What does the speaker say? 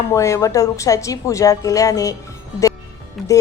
त्यामुळे वटवृक्षाची पूजा केल्याने.